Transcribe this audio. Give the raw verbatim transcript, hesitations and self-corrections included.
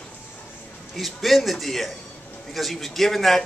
He's been the D A because he was given that